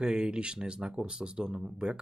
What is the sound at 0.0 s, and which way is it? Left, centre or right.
Speech, right.